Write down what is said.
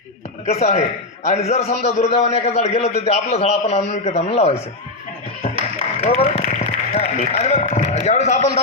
कसं आहे. आणि जर समजा दुर्दैवाने एका झाड गेलं तर ते आपलं झाड आपण आणून विकत आणून लावायचं, बरोबर? हा. आणि मग ज्यावेळेस आपण.